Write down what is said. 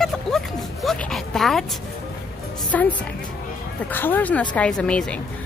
Look at that sunset. The colors in the sky is amazing.